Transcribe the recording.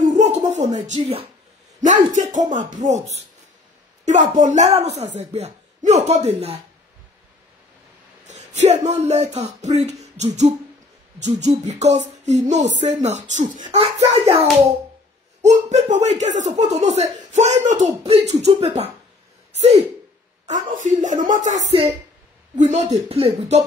You run come out for Nigeria. Now you take come abroad. If I born Laila no Sazegbea, me o call the lie. Fear not let her bring juju juju because he know say na truth. I tell ya oh, people wey get support to know say for him not to bring juju paper. See, I no feel like no matter say we not dey play, we don't.